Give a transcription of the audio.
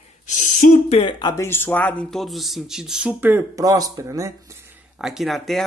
Super abençoada em todos os sentidos, super próspera, né? Aqui na Terra.